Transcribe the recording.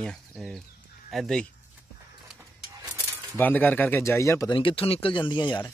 ایداں ای بند کر کر کے جائی جان، پتا نہیں کتھوں نکل جاندیاں یار۔